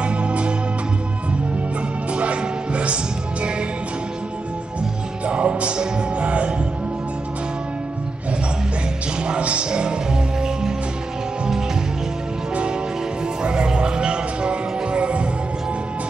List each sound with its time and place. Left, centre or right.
0.0 s music: right
2.1 s music: right
5.2 s music: right
9.2 s music: right
13.4 s music: right